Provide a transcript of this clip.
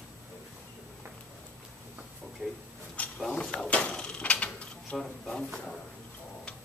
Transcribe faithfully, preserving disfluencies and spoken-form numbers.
Okay, bounce out now. Try to bounce out.